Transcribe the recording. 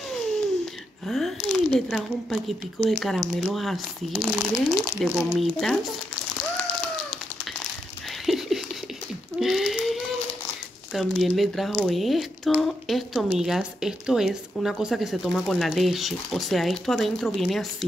Ay, le trajo un paquetico de caramelos así, miren, de gomitas. También le trajo esto. Esto, amigas, esto es una cosa que se toma con la leche. O sea, esto adentro viene así.